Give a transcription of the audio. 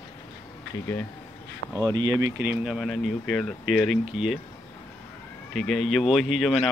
ठीक है। और ये भी क्रीम का मैंने न्यू पेयरिंग की है, ठीक है। ये वो ही जो मैंने।